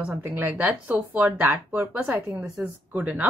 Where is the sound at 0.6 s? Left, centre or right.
Centre.